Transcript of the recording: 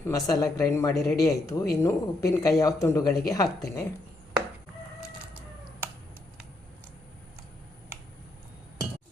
Masala grind ಮಾಡಿ ready ಆಯಿತು. ಇನ್ನು ಉಪ್ಪಿನಕಾಯಿ ಯಾವ ತುಂಡುಗಳಿಗೆ ಹಾಕ್ತೇನೆ.